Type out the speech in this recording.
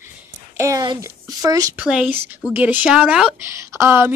And first place will get a shout out.